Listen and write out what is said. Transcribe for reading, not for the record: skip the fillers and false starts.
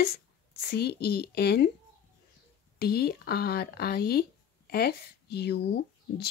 CENTRIFUGE.